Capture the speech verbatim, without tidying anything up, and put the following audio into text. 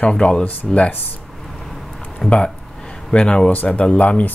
twelve dollars less. But when I was at the Lamy.